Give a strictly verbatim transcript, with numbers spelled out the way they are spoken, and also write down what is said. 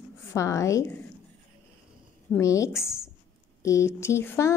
five makes eighty-five.